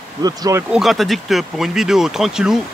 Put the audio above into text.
Vous êtes toujours avec Ograt Addict pour une vidéo tranquillou.